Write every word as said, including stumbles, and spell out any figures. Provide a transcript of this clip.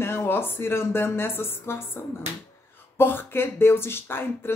Não, ó, cirandando nessa situação, não. Porque Deus está entrando.